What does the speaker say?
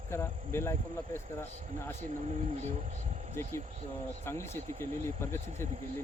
करा, बेल आयकॉनला प्रेस करा आणि असे नवनवीन व्हिडिओ जे की चांगली शेती केलेली, प्रगतशील शेती केलेली.